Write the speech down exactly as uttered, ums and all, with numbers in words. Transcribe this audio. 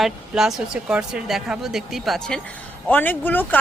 Plus হচ্ছে কটসেট দেখাবো। দেখতেই পাচ্ছেন অনেকগুলো।